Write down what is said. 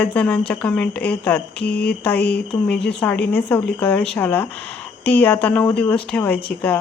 जणांच्या कमेंट येतात की ताई, तुम्ही जी साडी नेसवली कळशाला ती आता 9 दिवस ठेवायची का?